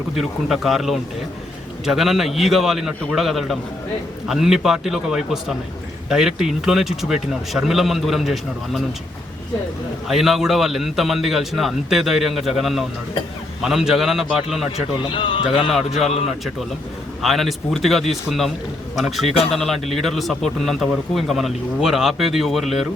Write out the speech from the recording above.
తిరుక్కుంటా కారులో ఉంటే జగనన్న ఈగ వాలినట్టు కూడా కదలడం. అన్ని పార్టీలు ఒక వైపు వస్తున్నాయి. డైరెక్ట్ ఇంట్లోనే చిచ్చు పెట్టినాడు, షర్మిలమ్మని దూరం చేసినాడు అన్న నుంచి. అయినా కూడా వాళ్ళు ఎంతమంది కలిసినా అంతే ధైర్యంగా జగనన్న ఉన్నాడు. మనం జగనన్న బాటలో నడిచేటోళ్ళం, జగనన్న అడుజాలలో నడిచేటోళ్ళం. ఆయనని స్ఫూర్తిగా తీసుకుందాము. మనకు శ్రీకాంత్ అన్న లాంటి లీడర్లు సపోర్ట్ ఉన్నంత వరకు ఇంకా మనల్ని ఎవ్వరు ఆపేది ఎవరు లేరు.